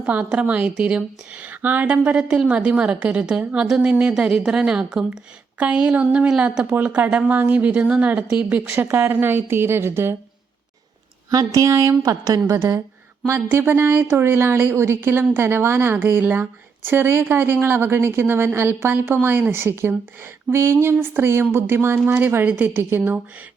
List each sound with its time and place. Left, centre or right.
0.0 s a woman's voice: centre
8.7 s a woman's voice: right
11.3 s a woman's voice: right